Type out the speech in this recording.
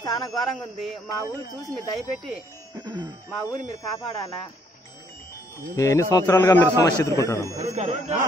చాలా ఘోరంగా ఉంది. మా ఊరు చూసి మీరు దయపెట్టి మా ఊరిని మీరు కాపాడాలా. ఎన్ని సంవత్సరాలుగా మీరు సమస్య ఎదుర్కొంటున్నారు?